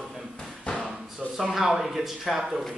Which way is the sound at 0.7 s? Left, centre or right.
Centre.